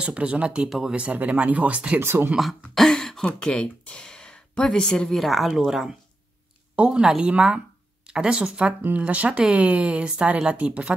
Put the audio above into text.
Ho preso una tip, voi vi serve le mani vostre, insomma. Ok. Poi vi servirà, allora, o una lima. Adesso lasciate stare la tip, fate.